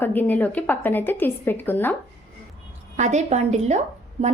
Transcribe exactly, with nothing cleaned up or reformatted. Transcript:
ఒక గిన్నెలోకి పక్కనైతే తీసి పెట్టుకుందాం. అదే బాండిల్లో.